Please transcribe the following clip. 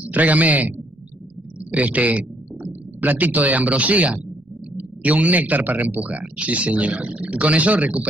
Tráigame este platito de ambrosía y un néctar para reempujar. Sí, señor. Y con eso recupero.